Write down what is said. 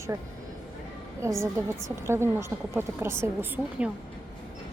Що за 900 гривень можна купити красиву сукню.